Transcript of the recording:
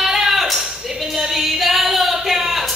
Out, living la vida loca.